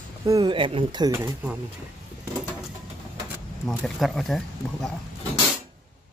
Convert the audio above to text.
Ĕp năng thư anai, hmâo mơ̆n. Hmâo kĕt kơt ôh tơ, ƀuh ƀă.